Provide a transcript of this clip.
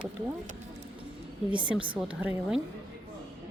Котон 800 гривень.